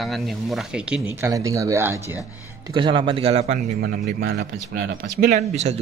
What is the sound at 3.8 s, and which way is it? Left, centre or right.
Speech, right.